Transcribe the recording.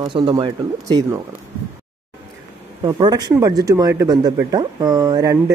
സ്വന്തമായിട്ടൊന്ന് ചെയ്തു നോക്കണം. പ്രൊഡക്ഷൻ ബഡ്ജറ്റുമായിട്ട് ബന്ധപ്പെട്ട രണ്ട്